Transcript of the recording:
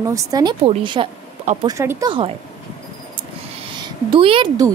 স্থানে অপসারিত হয়। 2-এর 2।